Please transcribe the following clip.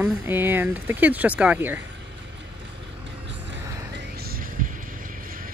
And the kids just got here.